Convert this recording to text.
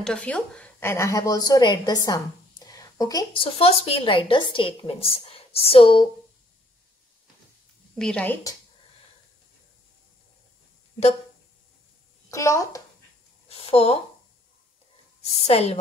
Of you, and I have also read the sum. Okay, so first we'll write the statements. So we write the cloth for salwar.